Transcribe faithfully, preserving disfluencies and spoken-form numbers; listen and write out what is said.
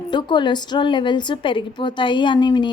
Cholesterol levels పెరిగిపోతాయి అని.